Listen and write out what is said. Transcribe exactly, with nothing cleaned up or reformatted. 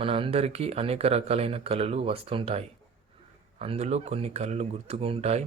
మన అందరికీ అనేక రకాలైన కలలు వస్తుంటాయి. అందులో కొన్ని కలలు గుర్తుకు ఉంటాయి.